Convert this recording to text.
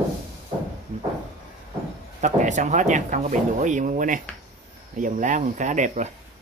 Tất cả xong hết nha, không có bị lũa gì luôn anh em. Dòng lá cũng khá đẹp rồi.